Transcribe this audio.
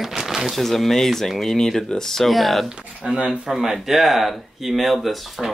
Which is amazing. We needed this so bad. And then from my dad, he mailed this from